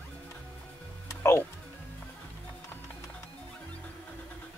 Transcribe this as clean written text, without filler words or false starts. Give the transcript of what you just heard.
Oh.